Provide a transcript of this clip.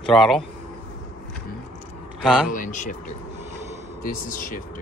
Throttle? Huh? Throttle and shifter. This is shifter.